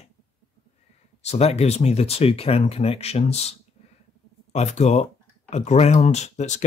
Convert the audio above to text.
So that gives me the two CAN connections. I've got a ground that's